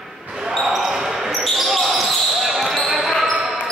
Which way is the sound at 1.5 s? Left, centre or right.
Centre.